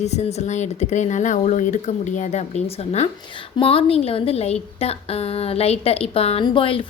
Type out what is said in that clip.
Medicines எல்லாம் எடுத்துக்கிறேன், என்னால் அவ்வளோ இருக்க முடியாது அப்படின்னு சொன்னால், மார்னிங்கில் வந்து லைட்டாக இப்போ அன்பாயில்டு.